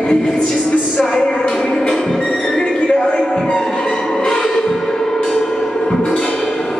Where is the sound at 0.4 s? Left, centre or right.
Centre.